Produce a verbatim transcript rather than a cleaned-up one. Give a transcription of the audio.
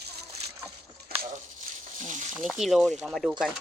อืมอันนี้กิโลเดี๋ยวเรามาดูกัน